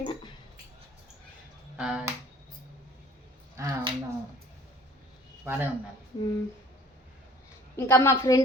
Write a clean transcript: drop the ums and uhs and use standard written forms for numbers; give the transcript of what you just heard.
Hi. ఉన్నాను, బాగానే ఉన్నాను. ఇంకా మా ఫ్రెండ్.